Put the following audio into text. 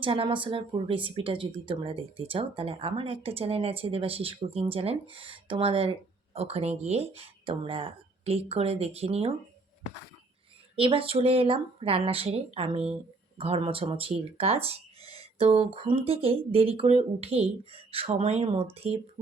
চানা মশলার পুরো রেসিপিটা যদি তোমরা দেখতে চাও তাহলে আমার একটা চ্যানেল আছে, দেবাশিস কুকিং চ্যানেল, তোমাদের ওখানে গিয়ে তোমরা ক্লিক করে দেখে নিও। এবার চলে এলাম রান্না সেরে আমি ঘর মোছামুছির কাজ। তো ঘুম থেকে দেরি করে উঠেই সময়ের মধ্যে।